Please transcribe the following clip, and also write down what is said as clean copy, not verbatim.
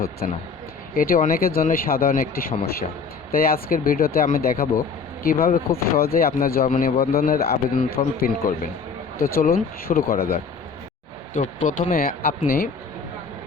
হচ্ছে না। এটি অনেকের জন্য সাধারণ একটি সমস্যা। তাই আজকের ভিডিওতে আমি দেখাবো কিভাবে খুব সহজেই আপনার জন্ম নিবন্ধনের আবেদন ফর্ম প্রিন্ট করবেন। তো চলুন শুরু করা যাক। তো প্রথমে আপনি